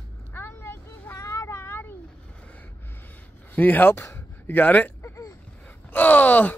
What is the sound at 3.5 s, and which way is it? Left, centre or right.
Speech, left.